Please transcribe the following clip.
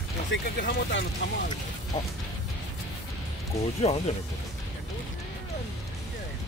せっかくハモタの玉ある。あ、50あるんじゃないこれ。 50はいいんじゃない。